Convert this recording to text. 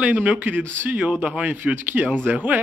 Além do meu querido CEO da Royal Enfield, que é um Zé Ruela.